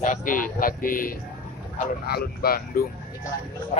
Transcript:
Lagi alun-alun Bandung.